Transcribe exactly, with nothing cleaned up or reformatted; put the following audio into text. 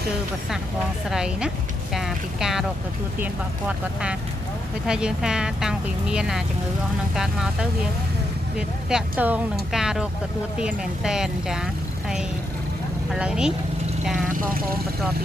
គឺប្រសាសន៍បងស្រីណាចាពីការរកទទួលទានរបស់គាត់គាត់ថាគឺថាយើងថាតាំងពីមានអាជំងឺអស់នឹងកើតមកទៅវាវាតាក់ទងនឹងការរកទទួលទានមែនតែនចាហើយឥឡូវនេះចាបងប្អូនបន្ទាប់ពី។